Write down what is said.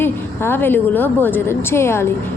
ఆ వెలుగులో భోజనం చేయాలి.